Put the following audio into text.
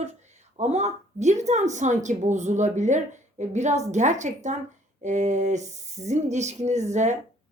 Ama birden sanki bozulabilir. Biraz gerçekten sizin ilişkinizde.